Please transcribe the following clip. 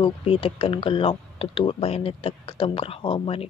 កពីទឹកកិនក្រឡុកទទួលបាននូវទឹកខ្ទឹមក្រហមមក។